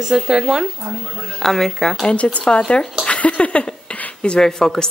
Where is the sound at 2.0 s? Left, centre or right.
Left.